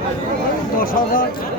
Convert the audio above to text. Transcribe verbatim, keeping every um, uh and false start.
দশ হাজার।